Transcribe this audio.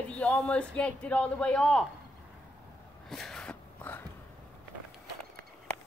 He almost yanked it all the way off.